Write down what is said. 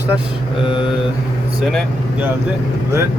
Arkadaşlar sene geldi ve